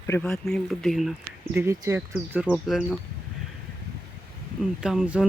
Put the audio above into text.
Приватний будинок. Дивіться, як тут зроблено. Там зона.